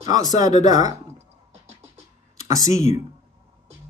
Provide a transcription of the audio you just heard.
Outside of that, I see you.